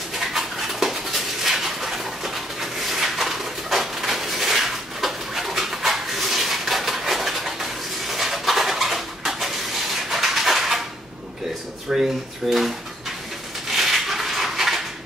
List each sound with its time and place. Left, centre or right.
0.1 s dog: centre
11.9 s drawer open or close: right
12.4 s a sound: centre